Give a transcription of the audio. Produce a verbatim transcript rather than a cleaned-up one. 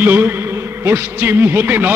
পশ্চিম হতে।